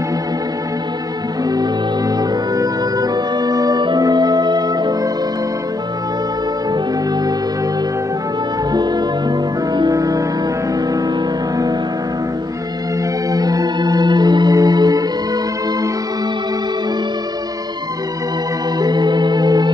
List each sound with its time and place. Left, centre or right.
2.5 s music: right
8.7 s music: right
13.3 s music: right
18.8 s music: right